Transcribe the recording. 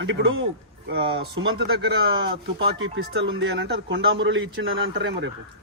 అంటే ఇప్పుడు సుమంత్ దగ్గర తుపాకీ పిస్టల్ ఉంది అని అంటే అది కొండా మురళి ఇచ్చిండని అంటారేమో రేపు.